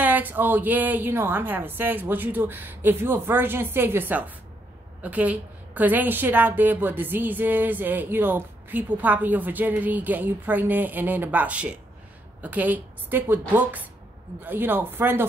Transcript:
Oh yeah, you know, I'm having sex. What you do? If you're a virgin, save yourself. Okay? Because ain't shit out there but diseases and, you know, people popping your virginity, getting you pregnant, and ain't about shit. Okay? Stick with books. You know, friend of